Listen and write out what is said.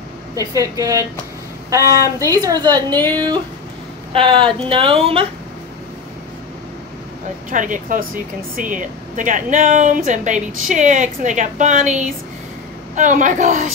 They fit good. These are the new gnome. I'll try to get close so you can see it. They got gnomes and baby chicks, and they got bunnies. Oh my gosh.